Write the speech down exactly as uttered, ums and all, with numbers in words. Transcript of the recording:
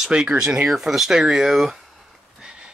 Speakers in here for the stereo.